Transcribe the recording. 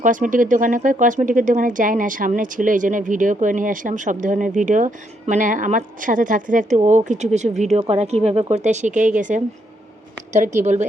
কসমেটিকের দোকানে কয়, কসমেটিকের দোকানে যাই না, সামনে ছিল, এই জন্য ভিডিও করে নিয়ে আসলাম। সব ধরনের ভিডিও, মানে আমার সাথে থাকতে থাকতে ও কিছু কিছু ভিডিও করা কীভাবে করতে শিখেই গেছে। তোরা কী বলবো।